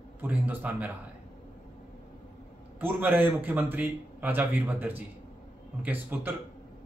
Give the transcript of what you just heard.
पूरे हिंदुस्तान में रहा है। पूर्व में रहे मुख्यमंत्री राजा वीरभद्र जी, उनके सुपुत्र।